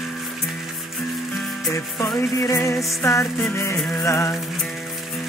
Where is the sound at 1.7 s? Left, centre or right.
Left.